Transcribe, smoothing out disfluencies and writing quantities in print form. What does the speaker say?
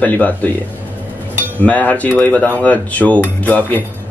पहली बात तो ये, मैं हर चीज़ वही बताऊंगा जो आपके।